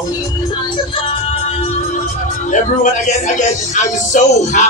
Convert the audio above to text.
Everyone, again, I'm so happy.